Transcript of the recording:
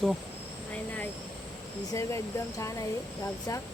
नाही नाही, निसर्ग एकदम छान आहे गावचा.